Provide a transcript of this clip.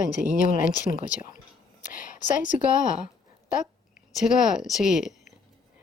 이제 인형을 앉히는 거죠. 사이즈가 딱 제가 저기.